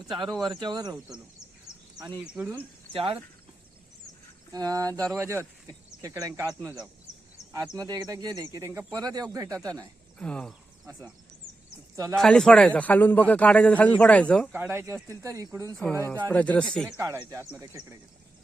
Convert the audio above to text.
चारो वरच्यावर राहतलो आणि इकडून चार दरवाजे आहेत खेकड्यांका आतमध्ये जाऊ. आतमध्ये एकदा गेले की त्यांका परत येऊक भेटायचा नाही. असं चला. खाली सोडायचं, खालून बघ काढायचं, खालून सोडायचं. काढायचे असतील तर इकडून सोडायचं आणि ते सोडायची रस्सी. खेकडे काढायचे आतमध्ये खेकडे.